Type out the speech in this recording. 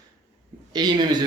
Eğimimizi.